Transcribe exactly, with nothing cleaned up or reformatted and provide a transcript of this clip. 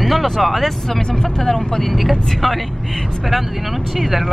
Non lo so, adesso mi sono fatta dare un po' di indicazioni sperando di non ucciderla.